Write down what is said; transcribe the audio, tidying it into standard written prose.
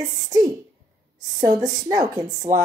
Is steep so the snow can slide.